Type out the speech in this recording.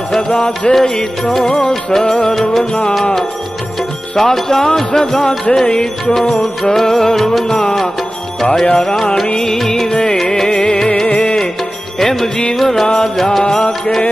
સગા છે ઈ તો સર્વના, સાચા સગા છે ઈ તો સર્વના, કાયા રાણી રે એમ જીવ રાજા કે.